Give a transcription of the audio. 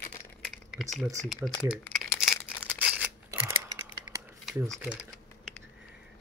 Let's see. Let's hear it. Oh, it feels good.